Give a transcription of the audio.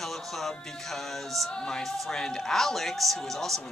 Cello Club because my friend Alex, who is also in